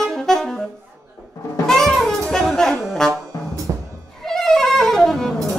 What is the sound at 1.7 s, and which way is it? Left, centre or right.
Music, centre.